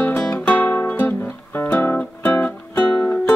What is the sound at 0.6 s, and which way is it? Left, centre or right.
Music, left.